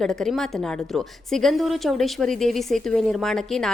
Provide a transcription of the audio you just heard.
ಗಡ್ಕರಿ ಮಾತನಾಡಿದರು. ಸಿಗಂದೂರು ಚೌಡೇಶ್ವರಿ ದೇವಿ ಸೇತುವೆ ನಿರ್ಮಾಣಕ್ಕೆ.